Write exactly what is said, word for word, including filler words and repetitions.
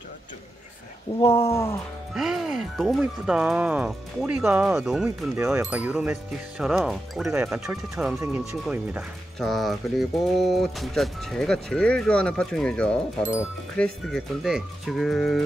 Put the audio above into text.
저쪽에 있어요. 우와, 너무 이쁘다. 꼬리가 너무 이쁜데요. 약간 Uromastyx처럼 꼬리가 약간 철퇴처럼 생긴 친구입니다. 자, 그리고 진짜 제가 제일 좋아하는 파충류죠. 바로 crested gecko인데 지금.